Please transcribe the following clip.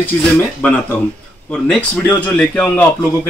चीजें मैं बनाता हूँ। और नेक्स्ट वीडियो जो लेके आऊंगा आप लोगों के।